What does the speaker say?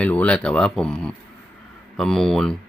ไม่รู้แหละแต่ว่าผม ประมูล